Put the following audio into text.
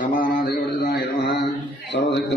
సమానాధికవర్జితాయ నమః. సర్వశక్తి.